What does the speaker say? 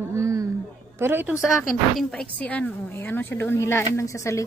Pero itong sa akin, pwedeng paiksian. Oh. Eh, ano siya doon, hilain lang siya sa likod.